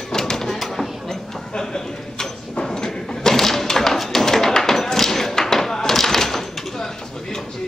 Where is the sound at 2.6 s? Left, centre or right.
Centre.